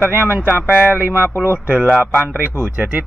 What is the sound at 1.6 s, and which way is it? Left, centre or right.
Speech, right.